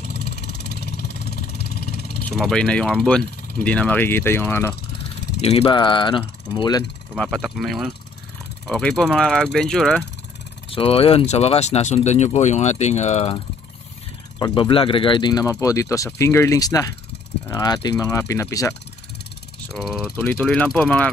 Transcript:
Sumabay na yung ambon, hindi na makikita yung ano. Yung iba ano, umuulan, pumapatak na yung ano. Okay po mga ka-adventure ha. So ayun, sa wakas nasundan nyo po yung ating pagbablog regarding naman po dito sa fingerlings na ang ating mga pinapisa. So tuloy-tuloy lang po mga